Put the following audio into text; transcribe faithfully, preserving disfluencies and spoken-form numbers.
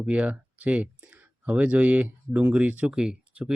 રૂપિયા છે. હવે જોઈએ ડુંગળી ચૂકી. ચૂકી.